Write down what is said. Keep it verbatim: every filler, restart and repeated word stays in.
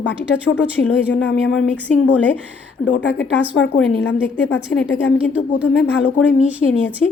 বাটিটা ছোট ছিল, এই জন্য আমি আমার মিক্সিং বলে ডোটাকে ট্রান্সফার করে নিলাম। দেখতে পাচ্ছেন, এটাকে আমি কিন্তু প্রথমে ভালো করে মিশিয়ে নিয়েছি।